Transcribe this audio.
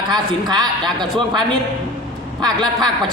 คาสินค้าจากกระทรวงพาณิชย์ ภาครัฐภาคประ